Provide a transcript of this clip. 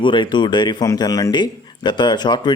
రైతు dairy farm channel అండి. గత షార్ట్